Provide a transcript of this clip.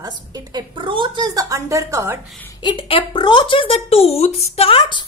It approaches the undercut, it approaches the tooth, starts